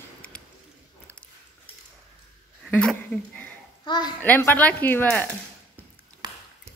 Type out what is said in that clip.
Lempar lagi, Mbak.